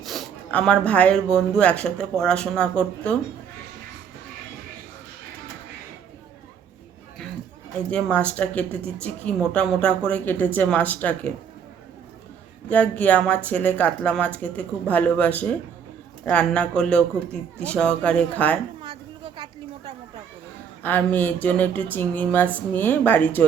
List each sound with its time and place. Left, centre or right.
0.0 s speech: centre
7.9 s speech: centre
12.6 s speech: centre
18.8 s a sound: centre
20.8 s speech: centre